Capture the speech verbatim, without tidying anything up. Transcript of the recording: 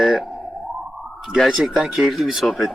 Gerçekten keyifli bir sohbet.